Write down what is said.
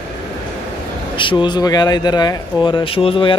Shoes वगैरह इधर है और शूज़ वगैरह।